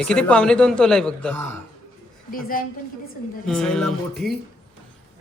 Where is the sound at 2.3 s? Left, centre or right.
Left.